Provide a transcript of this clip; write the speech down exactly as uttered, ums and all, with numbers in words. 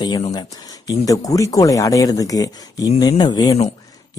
செய்யணுங்க. இந்த குறிக்கோளை அடையிறதுக்கு இன்னென்ன வேணும்?